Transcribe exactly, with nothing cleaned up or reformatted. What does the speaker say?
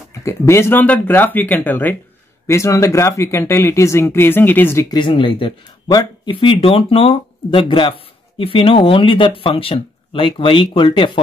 Okay, based on that graph you can tell, right? Based on the graph you can tell it is increasing, it is decreasing, like that. But if we don't know the graph, if you know only that function like y equal to f.